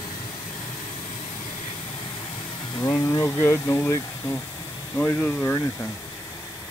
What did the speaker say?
Running real good, no leaks, no noises or anything.